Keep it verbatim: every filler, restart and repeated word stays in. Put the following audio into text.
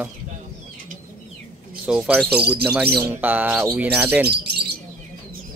So far so good naman yung pa-uwi natin.